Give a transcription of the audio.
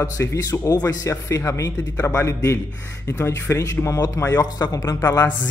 Do serviço ou vai ser a ferramenta de trabalho dele. Então é diferente de uma moto maior que você está comprando para lazer.